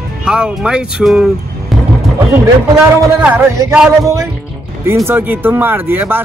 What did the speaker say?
हाँ मैं छू। और तुम रेत पे जा रहे हो बोले ना, अरे ये क्या हालत हो गई? 300 की तुम मार दिए।